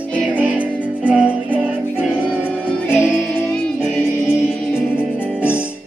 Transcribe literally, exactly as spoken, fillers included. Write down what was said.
Spirit, grow your fruit in me.